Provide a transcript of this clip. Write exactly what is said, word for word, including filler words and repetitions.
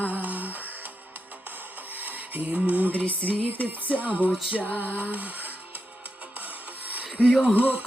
І мудрість світиться в очах. Його.